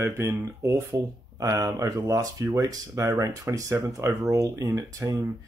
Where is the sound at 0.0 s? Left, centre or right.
Right.